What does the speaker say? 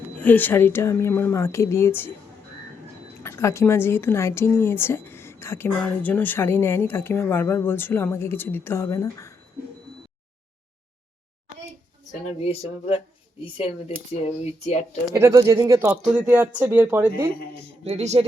এই শাড়িটা আমি আমার মাকে দিয়েছি। আর কাকিমা যেহেতু নাইটি নিয়েছে, কাকিমা আর ওর জন্য শাড়ি নেয়নি। কাকিমা বারবার বলছিল আমাকে কিছু দিতে হবে না। শোনো, বিয়ের সময় পুরো ইসের মধ্যে ওই চেয়ারটার। এটা তো যেদিনকে তত্ত্ব দিতে যাচ্ছে বিয়ের পরের দিন, রেডি সেডি।